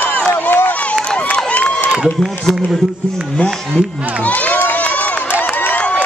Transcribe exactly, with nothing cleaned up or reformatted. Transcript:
The catch by number thirteen, Matt Newton.